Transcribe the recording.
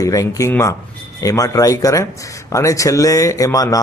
રેન્કિંગમાં, એમાં ટ્રાય કરે અને છેલ્લે એમાં ના.